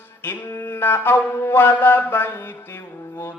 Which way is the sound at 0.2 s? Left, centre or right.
Left.